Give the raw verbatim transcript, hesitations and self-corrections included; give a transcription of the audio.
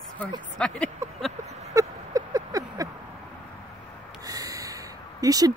So exciting. You should.